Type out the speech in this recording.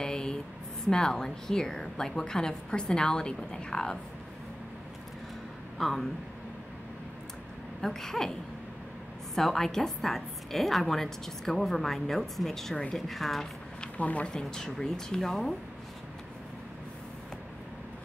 They smell and hear? Like, what kind of personality would they have? Okay, so I guess that's it. I wanted to just go over my notes and make sure I didn't have one more thing to read to y'all.